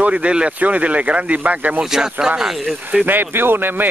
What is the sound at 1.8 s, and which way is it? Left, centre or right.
Speech, centre.